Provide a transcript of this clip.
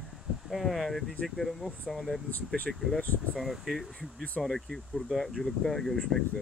Ne diyeceklerim bu. Zaman ayırdığınız için teşekkürler. Bir sonraki hurdacılıkta görüşmek üzere.